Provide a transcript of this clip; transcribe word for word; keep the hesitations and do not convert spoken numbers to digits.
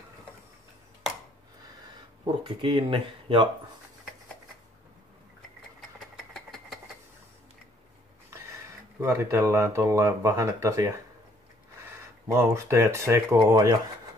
Purkki kiinni ja pyöritellään tolleen vähän, että siihen mausteet sekoo ja.